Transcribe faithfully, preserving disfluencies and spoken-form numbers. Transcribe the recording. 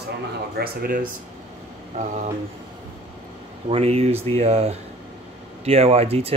So I don't know how aggressive it is. Um, we're gonna use the uh, D I Y detail.